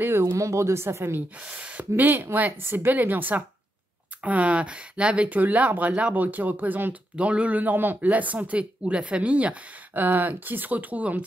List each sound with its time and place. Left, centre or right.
0.0 s speech: right
1.4 s speech: centre
2.0 s speech: right